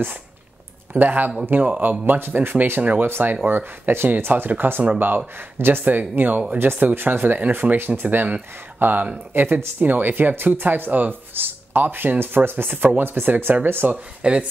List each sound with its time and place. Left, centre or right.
0.9 s speech: right
2.8 s speech: right
3.1 s speech: right
14.2 s speech: right